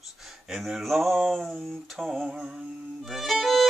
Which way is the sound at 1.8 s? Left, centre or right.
Centre.